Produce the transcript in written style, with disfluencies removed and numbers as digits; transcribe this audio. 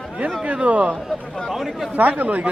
ಏನಕ್ಕೆ ಇದು ಸಾಕಲ್ವ ಈಗ?